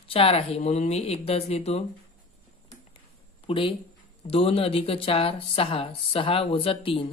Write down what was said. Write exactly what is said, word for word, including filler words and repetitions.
चार आहे, म्हणून मी एकदाच लिहितो. पुढे दोन अधिक चार सहा, सहा वजा तीन.